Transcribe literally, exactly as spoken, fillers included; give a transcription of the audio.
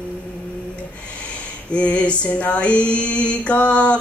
Is in aghaidh gach.